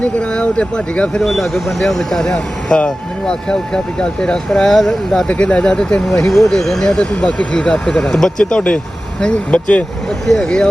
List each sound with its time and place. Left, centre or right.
0.0 s speech: centre
1.2 s speech: centre